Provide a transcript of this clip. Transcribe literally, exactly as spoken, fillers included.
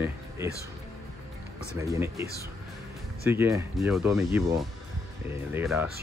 Eso. Se me viene eso. Así que llevo todo mi equipo eh, de grabación.